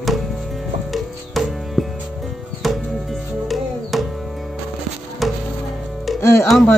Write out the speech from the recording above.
Ang ba.